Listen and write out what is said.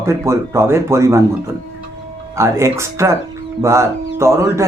টবের পরিমাণ মতন। আর এক্সট্রাক্ট বা তরলটা।